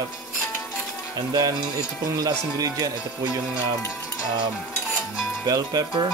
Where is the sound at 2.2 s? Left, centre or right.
Right.